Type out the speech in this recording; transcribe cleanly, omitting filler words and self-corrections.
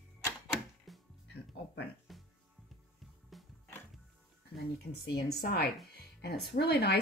And open. And then you can see inside. And it's really nice.